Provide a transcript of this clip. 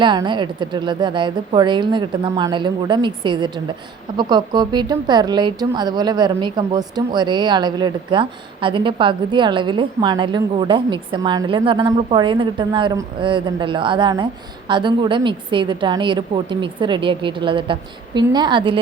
എടുത്തിട്ടുള്ളത്. അതായത് പുഴയിൽ നിന്ന് കിട്ടുന്ന മണലും കൂടെ മിക്സ് ചെയ്തിട്ടുണ്ട്. അപ്പോൾ കൊക്കോപീറ്റും പെർലൈറ്റും അതുപോലെ വെർമി കമ്പോസ്റ്റും ഒരേ അളവിലെടുക്കുക. അതിന്റെ പകുതി അളവിൽ മണലും കൂടെ മിക്സ്, മണലെന്ന് പറഞ്ഞാൽ നമ്മൾ പുഴയിൽ നിന്ന് കിട്ടുന്ന ഒരു ഇതുണ്ടല്ലോ അതാണ്, അതും കൂടെ മിക്സ് ചെയ്തിട്ടാണ് ഈ ഒരു പോട്ടി മിക്സ് റെഡിയാക്കിയിട്ടുള്ളത് കേട്ടോ. പിന്നെ അതിൽ